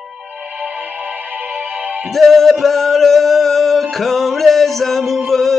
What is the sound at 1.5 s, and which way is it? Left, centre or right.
Music, right.